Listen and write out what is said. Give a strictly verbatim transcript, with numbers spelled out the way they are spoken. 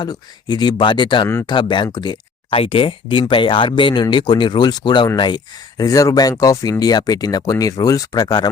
ఇది బాధ్యత అంతా బ్యాంకుదే. అయితే దీనిపై ఆర్బీఐ నుండి కొన్ని రూల్స్ కూడా ఉన్నాయి. Reserve bank of India పెట్టిన కొన్ని రూల్స్ ప్రకారం.